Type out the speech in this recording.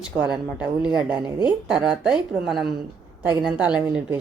ఉల్లిగడ్డ అనేది. తర్వాత ఇప్పుడు మనం తగినంత అల్లం వెల్లుల్లి పేస్ట్.